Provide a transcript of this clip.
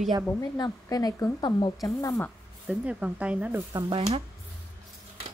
Dài 4,5 m, cây này cứng tầm 1.5 ạ. Tính theo cần tay nó được tầm 3h.